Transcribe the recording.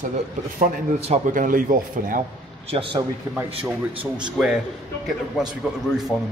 But the front end of the tub we're going to leave off for now, just so we can make sure it's all square. Once we've got the roof on.